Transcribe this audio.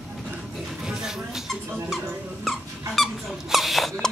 Is that right? It's Oakland, right? I think it's Oakland.